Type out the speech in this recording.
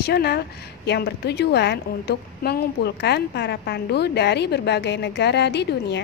Yang bertujuan untuk mengumpulkan para pandu dari berbagai negara di dunia.